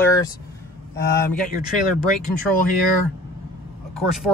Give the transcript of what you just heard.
You got your trailer brake control here. Of course, four.